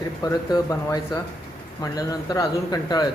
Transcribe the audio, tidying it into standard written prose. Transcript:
परत बनवायचं म्हटल्यानंतर अजून कंटाळा.